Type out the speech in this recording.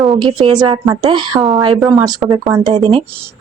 ಹೋಗಿ face pack ಮತ್ತು eyebrow ಮಾಡಿಸ್ಕೋಬೇಕು ಅಂತ ಇದ್ದೀನಿ.